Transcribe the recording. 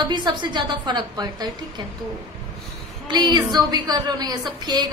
तभी सबसे ज्यादा फर्क पड़ता है, ठीक है। तो प्लीज जो भी कर रहे हो ना ये सब फेक।